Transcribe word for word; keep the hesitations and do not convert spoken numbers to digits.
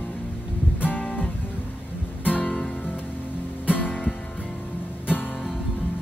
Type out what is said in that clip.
(no speech)